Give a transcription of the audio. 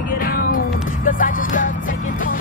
Get on, 'cause I just love taking.